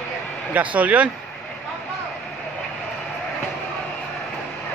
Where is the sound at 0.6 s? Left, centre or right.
Right.